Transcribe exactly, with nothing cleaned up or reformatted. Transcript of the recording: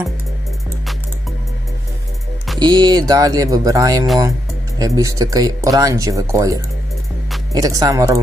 І далі вибираємо більш такий оранжевий колір. І так само робимо.